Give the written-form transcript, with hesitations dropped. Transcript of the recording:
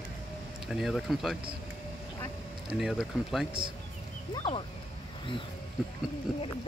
Any other complaints? What? Any other complaints? No.